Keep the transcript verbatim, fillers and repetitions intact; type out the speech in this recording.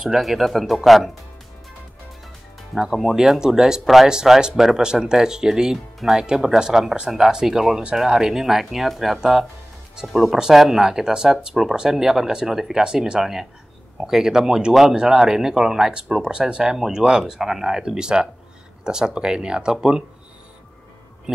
Sudah kita tentukan. Nah, kemudian today's price rise by percentage. Jadi naiknya berdasarkan persentase. Kalau misalnya hari ini naiknya ternyata sepuluh persen, nah kita set sepuluh persen, dia akan kasih notifikasi misalnya. Oke, kita mau jual misalnya hari ini kalau naik sepuluh persen saya mau jual misalkan. Nah, itu bisa kita set pakai ini. Ataupun